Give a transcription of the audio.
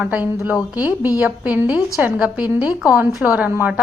ఇందులోకి బియ్యపిండి, శనగపిండి, కార్న్ఫ్లోర్ అనమాట.